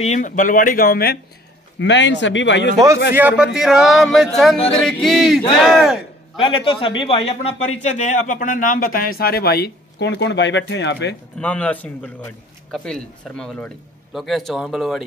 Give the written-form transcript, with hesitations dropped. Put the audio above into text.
Team balwadi गांव में। मैं इन सभी भाइयों से बोल सियापति रामचंद्र की जय। पहले तो सभी भाई अपना परिचय दें, आप अपना नाम बताएं सारे भाई, कौन कौन भाई बैठे हैं यहाँ पे। मामला सिंह बलवाड़ी, कपिल शर्मा बलवाड़ी, लोकेश चौहान बलवाड़ी।